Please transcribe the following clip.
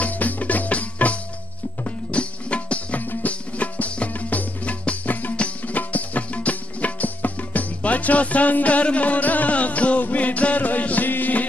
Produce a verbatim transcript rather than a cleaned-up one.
بچا سنگر مورا خوبی درایشی.